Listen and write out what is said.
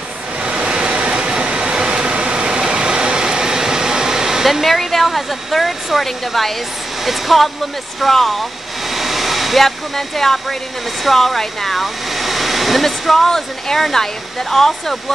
Then Merivale has a third sorting device. It's called Le Mistral. We have Clemente operating the Mistral right now. The Mistral is an air knife that also blows.